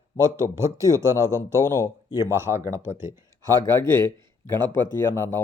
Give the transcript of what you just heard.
ಮತ್ತು ಭಕ್ತಿಯುತನಾದಂಥವನು ಈ ಮಹಾಗಣಪತಿ. ಹಾಗಾಗಿ ಗಣಪತಿಯನ್ನು ನಾವು.